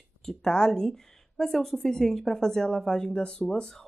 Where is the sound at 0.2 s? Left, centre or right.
Centre.